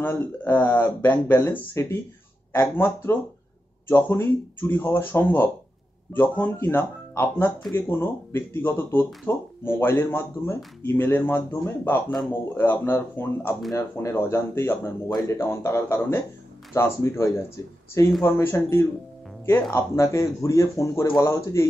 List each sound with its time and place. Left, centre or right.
0.0 s speech: left